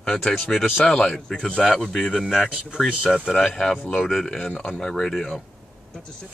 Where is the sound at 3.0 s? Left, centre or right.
Centre.